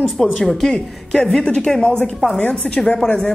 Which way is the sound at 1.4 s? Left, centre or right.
Left.